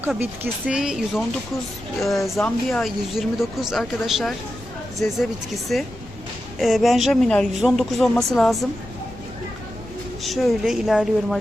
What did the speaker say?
Bitkisi 119, Zambiya 129 arkadaşlar. Zeze bitkisi. Benjaminler 119 olması lazım. Şöyle ilerliyorum.